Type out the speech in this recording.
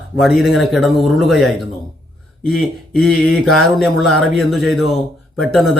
വഴിയിലിങ്ങനെ കിടന്ന് ഉരുളുകയായിരുന്നു. ഈ ഈ ഈ കാരുണ്യമുള്ള അറബി എന്തു ചെയ്തു? പെട്ടെന്ന്.